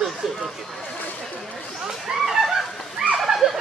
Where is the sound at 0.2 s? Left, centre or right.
Centre.